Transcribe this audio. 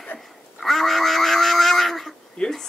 You're